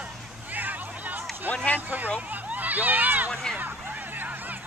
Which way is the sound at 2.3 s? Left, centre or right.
Right.